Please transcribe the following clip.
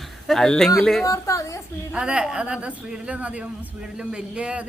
അല്ലെങ്കിൽ അതെ, സ്പീഡിലൊന്നും അധികം സ്പീഡിലും വലിയ.